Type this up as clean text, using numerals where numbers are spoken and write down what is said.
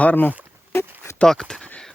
Гарно в такт.